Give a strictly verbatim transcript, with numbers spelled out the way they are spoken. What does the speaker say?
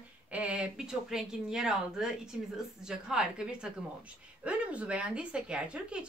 e, birçok rengin yer aldığı, içimizi ısıtacak harika bir takım olmuş. Ürünümüzü beğendiysek eğer Türkiye